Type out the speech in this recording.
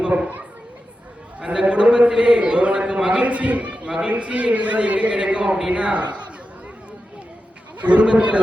அந்த குடும்பத்திலே ஒருவனுக்கு மகிழ்ச்சி, மகிழ்ச்சி என்பது எங்க கிடைக்கும் அப்படின்னா குடும்பத்துல.